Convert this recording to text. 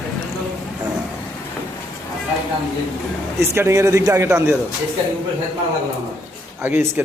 Skating এর দিক দিয়ে আগে টান দিয়ে দাও, আগে।